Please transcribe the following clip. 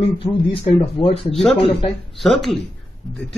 Through these kind of words at this point of time? Certainly. It